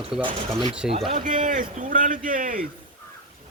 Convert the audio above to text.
Comment ചെയ്യുക. ചൂടാണ്.